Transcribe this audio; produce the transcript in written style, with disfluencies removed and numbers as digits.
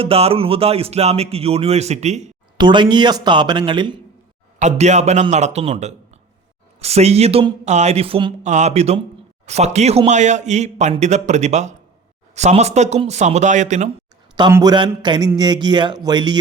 ദാറുൽ ഹുദ Islamic university തുടങ്ങിയ സ്ഥാപനങ്ങളിൽ അധ്യാപനം നടത്തുന്നുണ്ട്. സയ്യിദും ആരിഫും ആബിദും ഫക്കീഹുമായ ഈ പണ്ഡിത പ്രതിഭ സമസ്തക്കും സമുദായത്തിനും തമ്പുരാൻ കനിഞ്ഞേകിയ വലിയ.